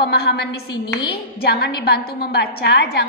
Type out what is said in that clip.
Pemahaman di sini jangan dibantu membaca, jangan.